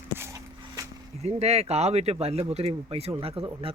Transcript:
ഇതിന്റെ കാവിറ്റ് പല്ല ഒത്തിരി പൈസ.